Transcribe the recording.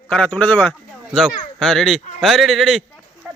কারা তোমরা যাবা? যাও। হ্যাঁ রেডি, হ্যাঁ রেডি রেডি।